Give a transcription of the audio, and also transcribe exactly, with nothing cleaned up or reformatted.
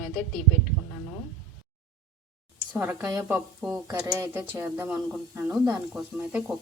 అయితే టీ పెట్టుకున్నాను. సొరకాయ పప్పు కర్రీ అయితే చేద్దాం అనుకుంటున్నాను. దానికోసం అయితే.